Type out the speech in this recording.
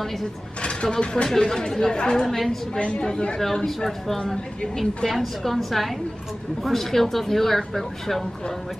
Dan is het, ik kan me ook voorstellen dat je met heel veel mensen bent, dat het wel een soort van intens kan zijn. Of verschilt dat heel erg per persoon gewoon? Wat